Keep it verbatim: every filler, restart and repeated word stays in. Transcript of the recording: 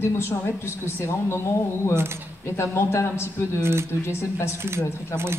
D'émotion à mettre, puisque c'est vraiment le moment où euh, l'état mental un petit peu de, de Jason bascule euh, très clairement.